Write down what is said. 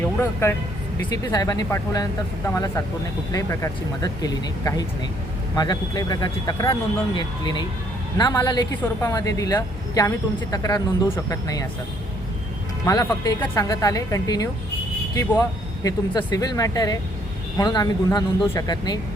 एवढं काय DCP साहेबांनी पाठवल्यानंतर सुद्धा मला सातपूरने कुठल्याही प्रकारची मदत केली नाही, काहीच नाही. माझ्या कुठल्याही प्रकारची तक्रार नोंदवून घेतली नाही ना मला लेखी स्वरूपामध्ये दिलं की आम्ही तुमची तक्रार नोंदवू शकत नाही असं. मला फक्त एकच सांगत आले कंटिन्यू की बुवा, हे तुमचं सिव्हिल मॅटर आहे म्हणून आम्ही गुन्हा नोंदवू शकत नाही.